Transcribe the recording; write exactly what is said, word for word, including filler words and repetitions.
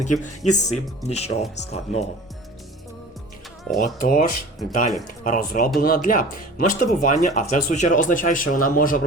І з цим нічого складного. Отож, далі розроблена для масштабування, а це в свою чергу означає, що вона може.